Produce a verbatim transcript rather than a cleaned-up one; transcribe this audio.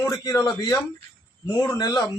మూడు కిలోల బియ్యం మూడు నెలల.